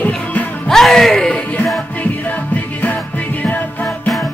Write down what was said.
Hey! Pick it up, pick it up, pick it up, pick it up, up, up.